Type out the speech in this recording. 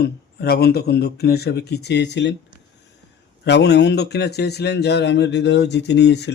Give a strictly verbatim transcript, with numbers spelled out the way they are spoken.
রাবণ তখন দক্ষিণা হিসাবে কী চেয়েছিলেন? রাবণ এমন দক্ষিণা চেয়েছিলেন যা রামের হৃদয়ও জিতে নিয়েছিল।